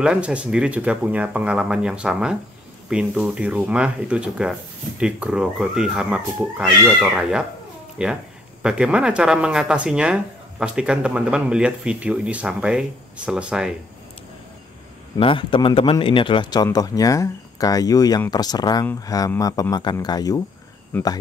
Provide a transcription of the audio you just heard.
Saya sendiri juga punya pengalaman yang sama. Pintu di rumah itu juga digerogoti hama bubuk kayu atau rayap, ya. Bagaimana cara mengatasinya? Pastikan teman-teman melihat video ini sampai selesai. Nah, teman-teman, ini adalah contohnya kayu yang terserang hama pemakan kayu. Entah